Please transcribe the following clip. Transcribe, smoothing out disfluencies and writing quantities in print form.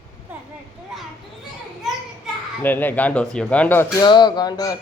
લે લે, ગાંડો થયો, ગાંડો થયો, ગાંડો.